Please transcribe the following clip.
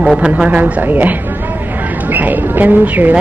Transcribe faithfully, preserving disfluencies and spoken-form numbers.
冇噴開香水嘅。係，跟住咧。